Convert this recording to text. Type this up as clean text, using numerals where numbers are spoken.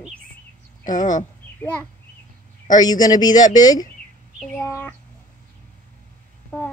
Oh. Yeah. Are you going to be that big? Yeah.